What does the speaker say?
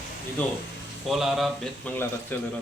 ಇದು ಕೋಲಾರ ಬೇತಮಂಗಲ ರಸ್ತೆಯಲ್ಲಿರೋ.